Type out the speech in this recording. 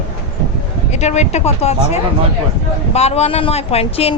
এটার ওয়েটটা কত আছে? 12 আনা 9 point. Chain.